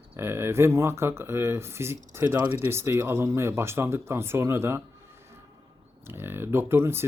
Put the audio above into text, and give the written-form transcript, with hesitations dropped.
Ve muhakkak fizik tedavi desteği alınmaya başlandıktan sonra da doktorun size